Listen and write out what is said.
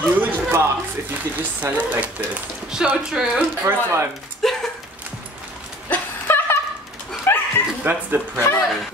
Huge box, if you could just sell it like this. So true. First one. That's depressing.